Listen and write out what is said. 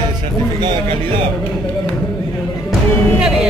Certificado de calidad. Está bien.